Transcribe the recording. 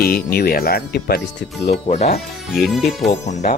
నీవు ఎలాంటి పరిస్థితుల్లో కూడా ఎండిపోకుండా.